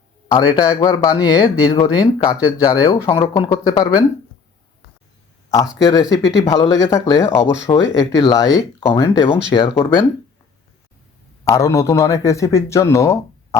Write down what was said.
আর এটা একবার বানিয়ে দীর্ঘদিন কাচের জারেও সংরক্ষণ করতে পারবেন। আজকের রেসিপিটি ভালো লেগে থাকলে অবশ্যই একটি লাইক, কমেন্ট এবং শেয়ার করবেন। আরও নতুন অনেক রেসিপির জন্য।